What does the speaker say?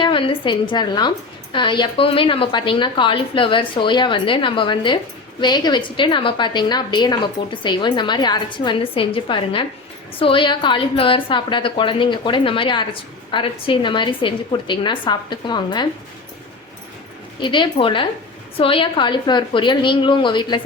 வந்து செஞ்சிடலாம். எப்போவுமே நம்ம பார்த்திங்கன்னா காலிஃப்ளவர் சோயா வந்து நம்ம வந்து வேக வச்சுட்டு நம்ம பார்த்திங்கன்னா அப்படியே நம்ம போட்டு செய்வோம். இந்த மாதிரி அரைச்சி வந்து செஞ்சு பாருங்கள். சோயா காலிஃப்ளவர் சாப்பிடாத குழந்தைங்க கூட இந்த மாதிரி அரைச்சி இந்த மாதிரி செஞ்சு கொடுத்தீங்கன்னா சாப்பிட்டுக்குவாங்க. இதே போல் சோயா காலிஃப்ளவர் பொரியல் நீங்களும் உங்கள் வீட்டில்.